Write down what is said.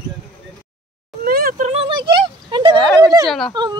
അമ്മേ, എത്ര നോക്കിയേ? പിടിച്ചാണോ?